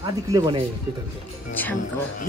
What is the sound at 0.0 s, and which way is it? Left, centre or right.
Speech, centre.